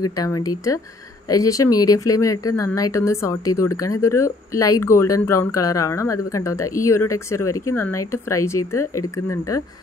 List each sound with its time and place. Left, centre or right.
0.2 s speech: centre